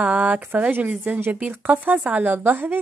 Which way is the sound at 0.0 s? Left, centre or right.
Right.